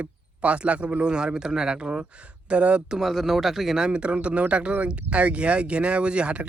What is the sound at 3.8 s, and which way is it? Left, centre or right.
A man's voice, right.